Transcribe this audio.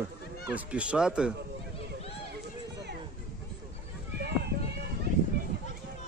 Поспішати.